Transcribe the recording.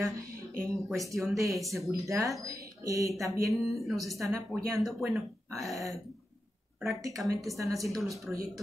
En cuestión de seguridad, también nos están apoyando, bueno, prácticamente están haciendo los proyectos.